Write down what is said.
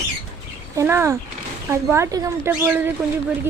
ஏன்னா அது பாட்டுக்கு முட்டை பொழுது குஞ்சு பொறுக்கி.